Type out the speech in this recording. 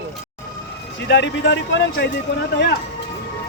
शिदारी बिदारी कोण काही कोण आता या.